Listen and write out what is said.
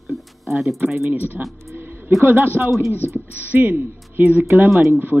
the Prime Minister, because that's how he's seen. He's clamoring for.